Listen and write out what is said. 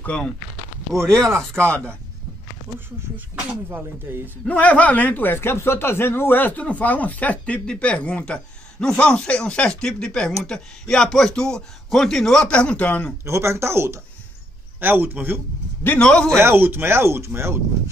Cão. Orelha lascada. Oxe, oxe, oxe, que homem valente é esse? Não é valente, Wesley, que a pessoa tá dizendo, o Wesley, tu não faz um certo tipo de pergunta. Não faz um certo tipo de pergunta. E após tu continua perguntando. Eu vou perguntar outra. É a última, viu? De novo, É a última, é a última, é a última.